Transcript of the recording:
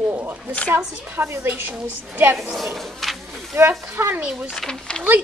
War, the South's population was devastated. Their economy was completely